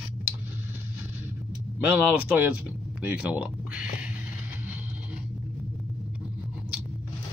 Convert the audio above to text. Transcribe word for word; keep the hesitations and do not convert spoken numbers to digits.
Men Alfta och Edsbyn, det är ju knåda.